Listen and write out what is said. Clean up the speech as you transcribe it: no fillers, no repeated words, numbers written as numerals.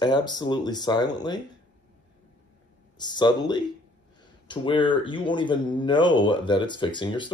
Absolutely silently, subtly, to where you won't even know that it's fixing your snore.